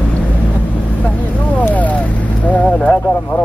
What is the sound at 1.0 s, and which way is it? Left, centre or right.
Vehicle, left.